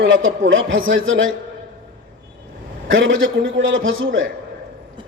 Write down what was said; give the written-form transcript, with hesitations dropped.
आता पुन्हा फसायचं नाही. खरं म्हणजे कुणी कुणाला फसवू नये.